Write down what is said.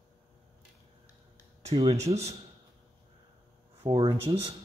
2 inches, 4 inches.